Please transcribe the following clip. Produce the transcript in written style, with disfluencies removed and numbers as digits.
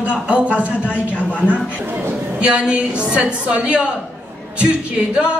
Ew qasa dayik evana. Yani sedsaliya Türkiye'de.